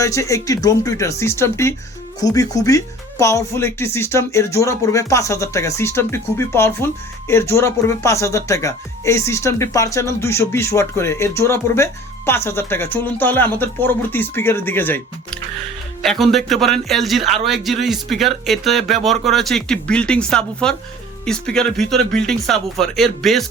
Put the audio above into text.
রয়েছে একটি ডোম টুইটার। সিস্টেমটি খুবই খুবই পাওয়ারফুল একটি সিস্টেম। এর জোড়া পড়বে 5000 টাকা। সিস্টেমটি খুবই পাওয়ারফুল, এর জোড়া পড়বে 5000 টাকা। এই সিস্টেমটি পার চ্যানেল 220 ওয়াট করে, এর জোড়া পড়বে 5000 টাকা। চলুন তাহলে আমাদের পরবর্তী স্পিকারের দিকে যাই। এখন দেখতে পারেন এলজির আরও এক জিরো স্পিকার। এতে ব্যবহার করা হয়েছে একটি বিল্টিং সাবউফার, স্পিকারের ভিতরে বিল্টিং সাবউফার। এর বেস